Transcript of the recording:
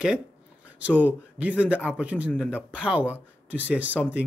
Okay? So give them the opportunity and the power to say something.